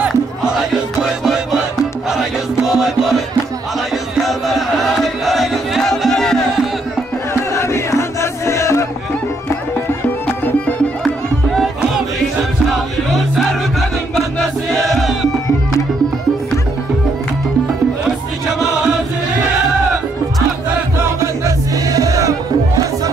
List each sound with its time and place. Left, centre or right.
1.2 s music: centre
2.6 s music: centre
7.5 s music: left
11.5 s music: centre
14.7 s music: centre
21.5 s music: right